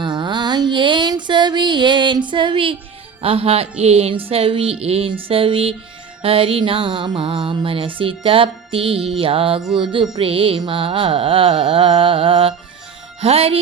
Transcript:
ಏನ್ ಸವಿ ಏನ್ ಸವಿ, ಆಹಾ ಏನ್ ಸವಿ ಏನ್ ಸವಿ ಹರಿನಾಮ, ಮನಸ್ಸಿ ತಪ್ತಿಯಾಗುವುದು ಪ್ರೇಮ. ಹರಿ.